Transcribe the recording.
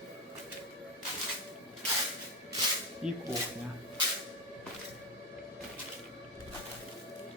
І кухня.